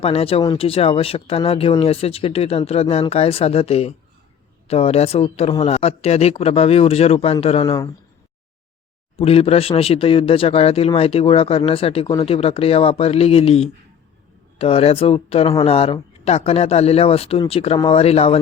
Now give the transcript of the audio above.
पाण्याच्या उंचीची आवश्यकता न घेऊन SHKT तंत्रज्ञान काय साधते? तर याचं उत्तर होणार अत्याधिक प्रभावी ऊर्जा रूपांतरण. पुढील प्रश्न, शीतयुद्धाच्या काळातील माहिती गोळा करण्यासाठी कोणती प्रक्रिया वापरली गेली? तर याचं उत्तर होणार टाकण्यात आलेल्या वस्तूंची क्रमवारी लावणे.